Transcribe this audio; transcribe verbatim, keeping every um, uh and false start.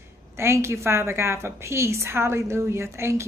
Thank you, Father God, for peace. Hallelujah. Thank you.